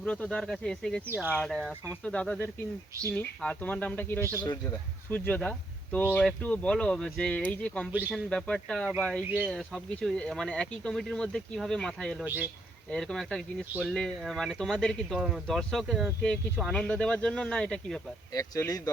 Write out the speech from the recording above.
সুব্রত দার কাছে এসে গেছি, আর সমস্ত দাদাদের চিনি। আর তোমার নামটা কি রয়েছে? সূর্যদা। সূর্যদা, তো একটু বলো যে এই যে কম্পিটিশন ব্যাপারটা বা এই যে সব কিছু মানে একই কমিটির মধ্যে কিভাবে মাথায় এলো যে এরকম একটা জিনিস করলে, মানে তোমাদের কি দর্শককে কিছু আনন্দ দেওয়ার জন্য, না এটা কি ব্যাপার? অ্যাকচুয়ালি।